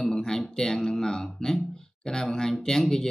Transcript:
បង្ហាញផ្ទាំងហ្នឹងមកណា។ កាលណាបង្ហាញផ្ទាំងគឺ